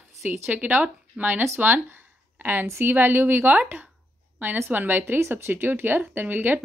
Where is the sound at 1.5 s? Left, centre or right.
Right.